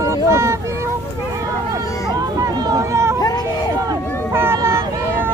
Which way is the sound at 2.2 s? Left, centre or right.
Centre.